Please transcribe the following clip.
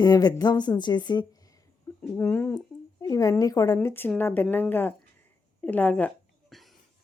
విధ్వంసం చేసి ఇవన్నీ కూడా చిన్న భిన్నంగా ఇలాగా.